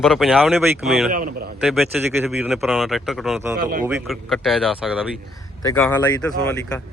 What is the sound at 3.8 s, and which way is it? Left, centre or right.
Speech, centre.